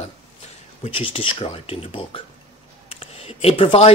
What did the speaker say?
which is described in the book. It provides